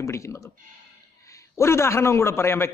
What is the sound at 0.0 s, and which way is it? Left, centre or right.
Speech, left.